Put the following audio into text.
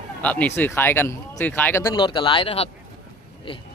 ครับนี่ซื้อขายกันซื้อขายกันทั้งรถกับหลายนะครับ เอ๊ะ